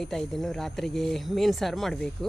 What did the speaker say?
ಇದ್ದೇನೆ. ರಾತ್ರಿಗೆ ಮೀನು ಸಾರು ಮಾಡಬೇಕು.